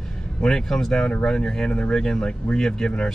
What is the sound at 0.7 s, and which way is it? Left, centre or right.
Speech, centre.